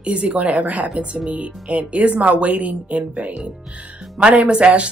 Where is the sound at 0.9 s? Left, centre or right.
Right.